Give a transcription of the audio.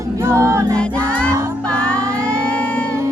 อยู่และดับไป